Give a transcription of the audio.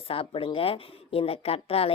சாப்பிடுங்க. இந்த கற்றாழை.